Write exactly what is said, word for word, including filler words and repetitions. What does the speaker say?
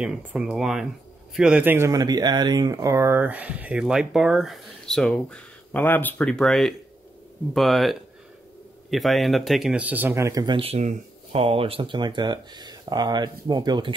From the line. A few other things I'm gonna be adding are a light bar. So my lab's pretty bright, but if I end up taking this to some kind of convention hall or something like that, I won't be able to control.